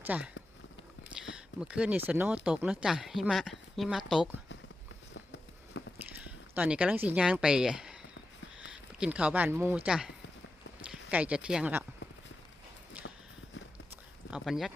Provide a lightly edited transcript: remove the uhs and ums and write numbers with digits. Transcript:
จ้ะ เมื่อคืนนี่สโนว์ตกเนาะจ้ะหิมะตก ตอนนี้กำลังสิย่างไป กินข้าวบ้านหมู่จ้ะ ใกล้จะเที่ยงแล้ว เอาบรรยาก